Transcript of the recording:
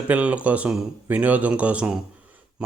పిల్లల కోసం వినోదం కోసం.